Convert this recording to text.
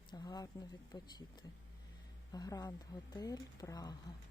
Гарно відпочити. Гранд Готель Прага.